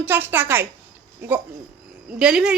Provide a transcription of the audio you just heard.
টাকায়। ডেলিভারি।